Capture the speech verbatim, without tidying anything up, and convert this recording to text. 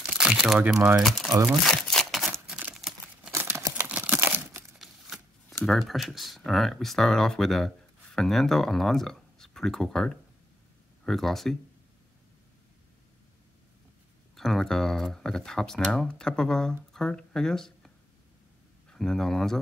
until I get my other one. It's very precious. All right, we started off with a Fernando Alonso. It's a pretty cool card. Very glossy. Kind of like a like a Topps Now type of a card, I guess. Fernando Alonso.